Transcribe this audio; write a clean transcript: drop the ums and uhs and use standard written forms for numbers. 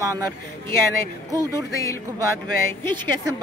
Yəni quldur deyil Qubad bəy. Heç kəsin.